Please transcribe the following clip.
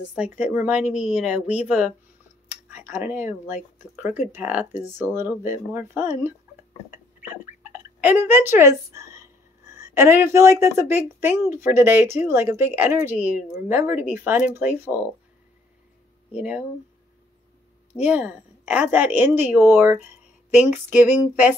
It's like that reminding me, you know, weave a, I don't know, like the crooked path is a little bit more fun and adventurous. And I feel like that's a big thing for today too, like a big energy. Remember to be fun and playful, you know? Yeah. Add that into your Thanksgiving.